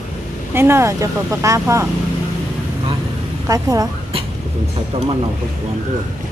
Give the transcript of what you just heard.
Nên nó cho phở cá phở. Cái cái đó. Cũng phải cho mình nó cũng quán được.